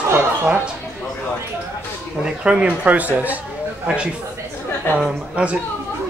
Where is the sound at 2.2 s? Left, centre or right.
Centre.